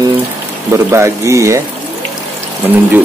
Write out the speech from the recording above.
Berbagi ya, menunjukkan.